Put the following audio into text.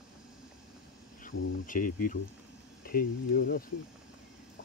수제비로 태어나서.